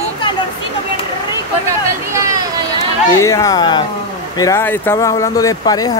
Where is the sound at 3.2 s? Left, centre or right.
Centre.